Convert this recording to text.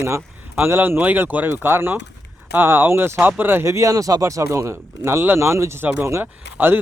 அங்கெல்லாம் நோய்கள் குறைவு. காரணம், அவங்க சாப்பிட்ற ஹெவியான சாப்பாடு சாப்பிடுவாங்க, நல்ல நான்வெஜ் சாப்பிடுவாங்க. அதுக்கு.